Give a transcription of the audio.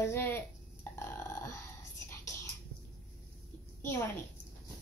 Is it? See if I can. You know what I mean.